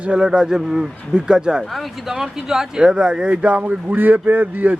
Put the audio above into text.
ছেলেটা যে ভিক্ষা চায়। আমি কি, আমার কিছু আছে? এ দেখ, এইটা আমাকে গুড়িয়ে পেয়ে দিয়েছে।